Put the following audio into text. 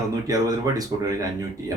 660 രൂപ, ഡിസ്കൗണ്ട് കഴിഞ്ഞ് 500.